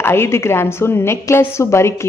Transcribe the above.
5 grams. Necklace ಬರೀ.